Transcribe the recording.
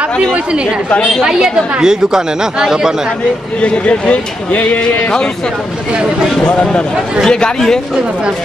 आप भी वैसे नहीं है। ये दुकान। यही दुकान है ना? जब बना है। ये गाड़ी है।